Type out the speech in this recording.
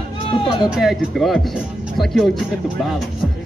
Tu falou que é de drops, só que eu te meto bala.